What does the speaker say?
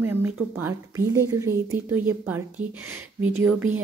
मैं अम्मी को पार्क भी लेकर गई थी, तो ये पार्क की वीडियो भी है।